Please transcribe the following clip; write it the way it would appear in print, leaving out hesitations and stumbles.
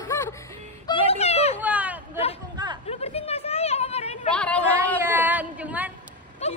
Gue dukung, Bang. Gue dukung, Kak. Lu berarti nggak sayang sama Reinhard? Parah banget. Sayang, cuman.